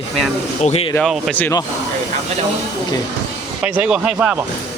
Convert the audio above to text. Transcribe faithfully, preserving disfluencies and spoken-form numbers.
แมน โอเค เดี๋ยวไปซื้อเนาะ ถามก็จะเอา โอเค ไปใส่ก่อนให้ฟ้าบ่